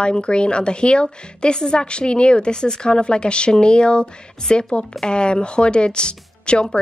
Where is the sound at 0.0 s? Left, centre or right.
Left.